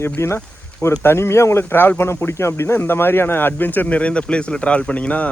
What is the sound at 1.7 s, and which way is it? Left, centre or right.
Speech, left.